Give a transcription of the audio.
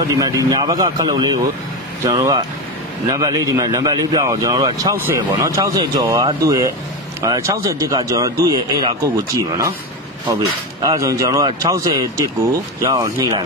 ဒီမှာဒီညာဘက်ကခလုတ်လေးကိုကျွန်တော်တို့ကနံပါတ်လေးဒီမှာနံပါတ်လေးပြောင်းအောင်ကျွန်တော်တို့က60ပေါ့နော်။60ကျော်ကသူ့ရဲ့အဲ61ကကျွန်တော်သူ့ရဲ့ error code ကိုကြည့်ပါနော်။ဟုတ်ပြီ။အဲဒါဆိုရင်ကျွန်တော်တို့က61ကိုရအောင်နှိပ်လိုက်။